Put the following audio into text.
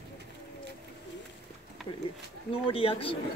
これね、ノーリアクション。